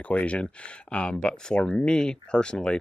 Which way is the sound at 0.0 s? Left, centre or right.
Left.